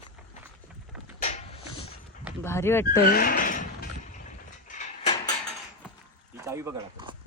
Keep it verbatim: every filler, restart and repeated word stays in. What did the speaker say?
भारी वाटतंय. ही चावी बघा.